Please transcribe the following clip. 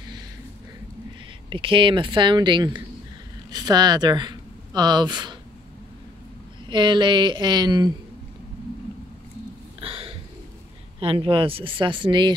Became a founding father of LAN and was assassinated.